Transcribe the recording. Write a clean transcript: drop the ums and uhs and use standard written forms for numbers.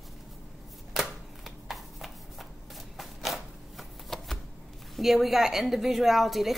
Yeah, we got individuality. They